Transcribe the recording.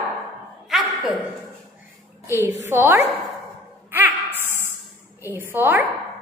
Apple. A for axe. A for